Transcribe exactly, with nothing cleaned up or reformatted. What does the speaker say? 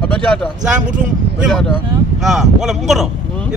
Abetiata. Sa mutum. Betiyata. Ha, wala ngoto.